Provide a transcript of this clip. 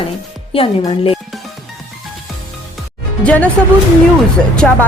यांनी मांडले. जनसबूत न्यूज च्या.